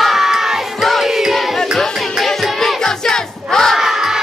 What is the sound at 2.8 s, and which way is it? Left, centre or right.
Battle cry, centre.